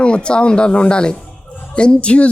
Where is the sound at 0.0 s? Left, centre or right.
Left.